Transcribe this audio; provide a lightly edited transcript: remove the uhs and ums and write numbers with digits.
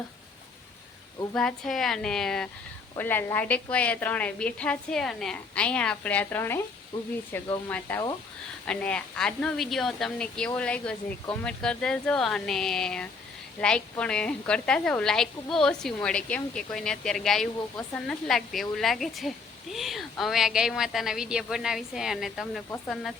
ઊભા છે અને ઓલા લાડકવાયા ત્રણે બેઠા છે અને અહીંયા આપણે આ ત્રણે ઊભી છે ગૌ માતાઓ. અને આજનો વિડીયો તમને કેવો લાગ્યો છે કોમેન્ટ કરી દેજો અને લાઈક પણ કરતા જાઓ. લાઈક બહુ ઓછી મળે, કેમ કે કોઈને અત્યારે ગાયું બહુ પસંદ નથી લાગતી એવું લાગે છે. અમે આ ગાય માતાના વિડીયો બનાવી છે અને તમને પસંદ નથી.